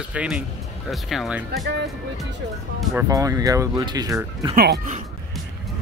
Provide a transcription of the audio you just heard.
Painting. That's kind of lame. That guy has a blue t-shirt. We're following the guy with a blue t-shirt. No.